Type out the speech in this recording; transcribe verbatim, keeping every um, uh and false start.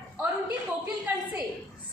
और उनके कोकिल कंठ से।